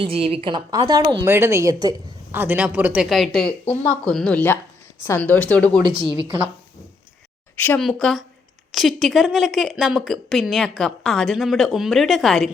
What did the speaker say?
ജീവിക്കണം, അതാണ് ഉമ്മയുടെ നെയ്യത്ത്. അതിനപ്പുറത്തേക്കായിട്ട് ഉമ്മാക്കൊന്നുമില്ല. സന്തോഷത്തോടു കൂടി ജീവിക്കണം. ഷമ്മുക്ക, ചുറ്റിക്കറങ്ങലൊക്കെ നമുക്ക് പിന്നെ ആക്കാം. ആദ്യം നമ്മുടെ ഉമ്രയുടെ കാര്യം.